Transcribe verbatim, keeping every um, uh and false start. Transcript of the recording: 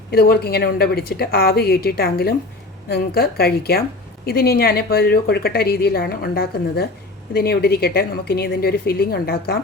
ഇതുപോലെ ഇങ്ങനെ ഉണ്ട പിടിച്ചിട്ട് ആവി കയറ്റിയിട്ടെങ്കിലും നിങ്ങൾക്ക് കഴിക്കാം. ഇതിനി ഞാനിപ്പോൾ ഒരു കൊഴുക്കട്ട രീതിയിലാണ് ഉണ്ടാക്കുന്നത്. ഇതിനി ഇവിടെ ഇരിക്കട്ടെ. നമുക്കിനി ഇതിന്റെ ഒരു ഫില്ലിംഗ് ഉണ്ടാക്കാം.